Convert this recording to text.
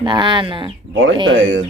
না না, বড়ই তো হয়ে গেছে।